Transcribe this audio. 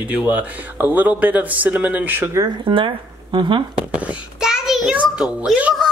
You do a little bit of cinnamon and sugar in there. Daddy, it's delicious.